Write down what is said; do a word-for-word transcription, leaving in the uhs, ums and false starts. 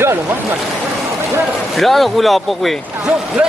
Lho, Mas, Mas. Lha kuwi lho apa kuwi?